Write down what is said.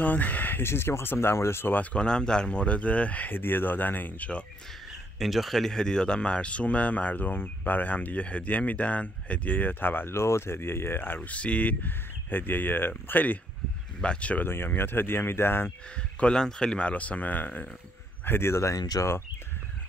یه چیزی که می‌خواستم در مورد صحبت کنم، در مورد هدیه دادن اینجا. اینجا خیلی هدیه دادن مرسومه، مردم برای همدیگه هدیه می‌دن، هدیه تولد، هدیه عروسی، هدیه خیلی بچه به دنیا میاد هدیه می‌دن. کلا خیلی مراسم هدیه دادن اینجا.